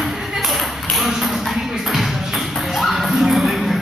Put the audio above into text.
Короче, посмотри по истории сообщений. Я себе.